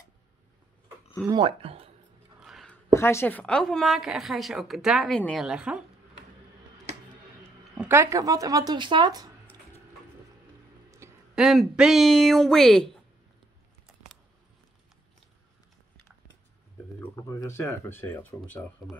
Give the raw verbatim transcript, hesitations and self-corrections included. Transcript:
Mooi. Ga je ze even openmaken en ga je ze ook daar weer neerleggen. Kijken wat, wat er staat. Een B M W. Ik heb ook nog een reserve Seat voor mezelf gemaakt.